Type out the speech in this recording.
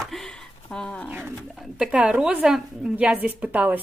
Такая роза. Я здесь пыталась.